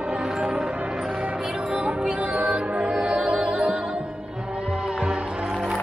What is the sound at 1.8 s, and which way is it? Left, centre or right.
Music, right.